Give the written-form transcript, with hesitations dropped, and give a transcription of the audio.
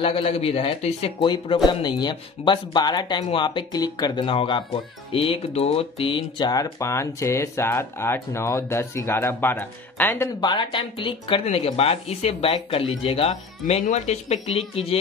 अलग अलग भी रहे तो इससे कोई प्रॉब्लम नहीं है। बस 12 टाइम वहां पे क्लिक कर देना होगा आपको, 1 2 3 4 5 6 7 8 9 10 11 12। And then 12 time click कर देने के बाद इसे बैक कर लीजिएगा, मैनुअल टेस्ट पे क्लिक कीजिए।